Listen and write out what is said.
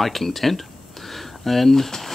Hiking tent, and